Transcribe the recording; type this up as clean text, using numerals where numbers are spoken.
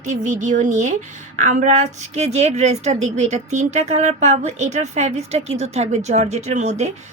Video নিয়ে। আমরা আজকে যে ড্রেসটা দেখব এটা তিনটা কালার পাবো। এটার ফ্যাব্রিক্সটা কিন্তু থাকবে জর্জেটের মধ্যে।